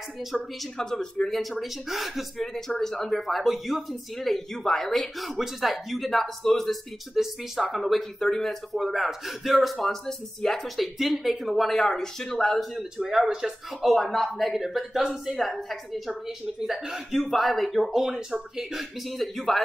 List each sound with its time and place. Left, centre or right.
0.2 s speech: centre
0.7 s speech: centre
7.8 s speech: centre